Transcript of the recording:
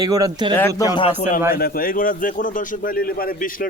এগুলোর থেকে দুধ কেমন একদম ধার পাচ্ছেন ভাই? দেখো, এই গোড়া যে কোনো দর্শক ভাই নিলে পারে 20।